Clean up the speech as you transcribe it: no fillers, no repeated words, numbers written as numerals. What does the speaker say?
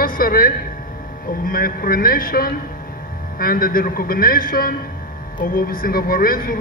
Anniversary of my coronation and the recognition of Obusinga bwa Rwenzururu.